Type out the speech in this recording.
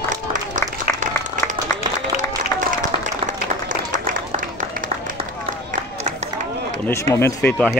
Então, neste momento feito a